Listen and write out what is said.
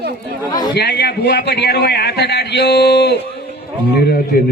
જ્યાં જ્યાં ભુવા પઢિયાર હોય હાથ અડાડજો. નિરાતે.